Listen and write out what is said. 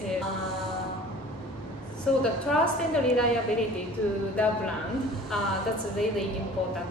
So the trust and reliability to the brand, that's really important.